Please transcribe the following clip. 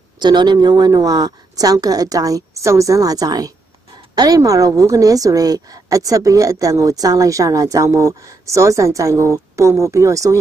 ကျွန်တော်နဲ့မျိုးဝင်းတို့ကချောင်းကပ်အတိုင်းစုံစမ်းလာကြတယ်။အဲ့ဒီမှာတော့ဝူးကနေဆိုတဲ့အချက်ပေးရဲ့အတန်ကိုကြားလိုက်ရတာကြောင့်မို့စောစံကြိုင်ကိုပုံမပြီးတော့စိုး